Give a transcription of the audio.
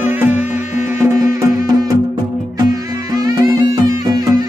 (no speech)